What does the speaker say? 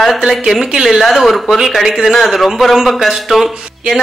காலத்துல கெமிக்கல் இல்லாத ஒரு பொருள் கிடைக்குதுன்னா அது ரொம்ப ரொம்ப கஷ்டம். என்னை